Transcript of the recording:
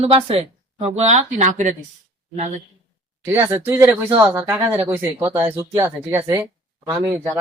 বান্ধব আছে সবগুলা তুই না করে দিস না। ঠিক আছে, তুই যেটা কইছস আর কাকা যেটা কইছে কথা যুক্তি আছে, ঠিক আছে। আমি যারা।